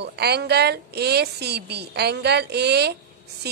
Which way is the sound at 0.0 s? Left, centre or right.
Right.